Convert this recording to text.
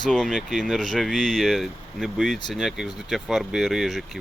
Кузовом, який не ржавіє, не боїться ніяких вздуття фарби і рижиків.